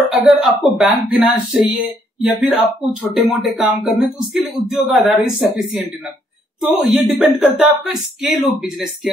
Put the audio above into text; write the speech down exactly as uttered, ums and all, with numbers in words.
अगर आपको bank finance चाहिए या फिर आपको छोटे मोटे काम करने तो उसके लिए उद्योग आधार is sufficient enough. तो ये डिपेंड करता है आपका scale of business के।